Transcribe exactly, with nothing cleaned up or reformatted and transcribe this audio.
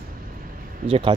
이제 가.